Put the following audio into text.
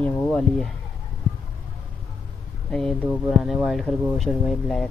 वो वाली है। ये दो पुराने वाइट खरगोश और वही ब्लैक।